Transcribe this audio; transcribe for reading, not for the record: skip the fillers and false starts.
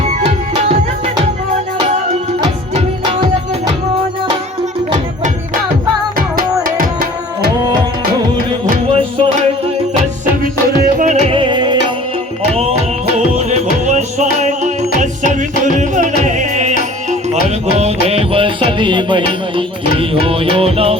વિનાયક નમો નમઃ, અષ્ટવિનાયક નમો નમઃ, ગણપતિ બાપ્પા મોરયા. ॐ भूर्भुवः स्वः तत्सवितुर्वरेण्यम्। ॐ भूर्भुवः स्वः तत्सवितुर्वरेण्यम्। भर्गो देवस्य धीमहि धियो यो न।